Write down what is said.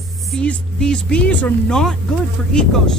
These bees are not good for ecosystems.